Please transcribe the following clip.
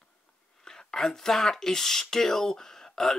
And that is still a